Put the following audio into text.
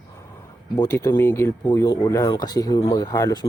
Buti tumigil po yung ulan kasi halos.